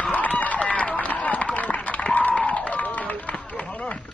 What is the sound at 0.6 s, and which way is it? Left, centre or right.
Run, left.